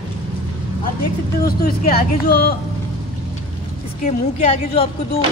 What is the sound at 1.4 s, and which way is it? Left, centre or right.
Speech, left.